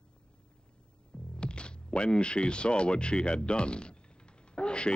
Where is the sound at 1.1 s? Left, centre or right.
Left.